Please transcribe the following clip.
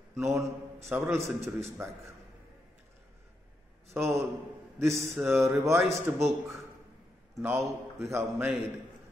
known several centuries back. So this revised book now we have made.